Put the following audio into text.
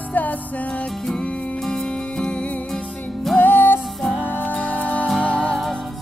Estás aquí, si no estás.